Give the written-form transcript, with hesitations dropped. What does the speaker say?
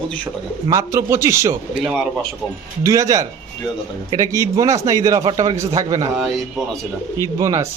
2500 টাকা। মাত্র 2500? দিলাম আরো 500 কম। 2000? 2000 টাকা। এটা কি ঈদ বোনাস না ঈদের অফার টফার কিছু থাকবে না? হ্যাঁ, ঈদ বোনাস এটা। ঈদ বোনাস।